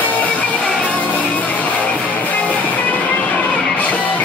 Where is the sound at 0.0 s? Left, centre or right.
Left.